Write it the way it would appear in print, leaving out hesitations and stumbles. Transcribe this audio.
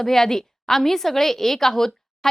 सभेआधी आम्ही सगळे एक आहोत.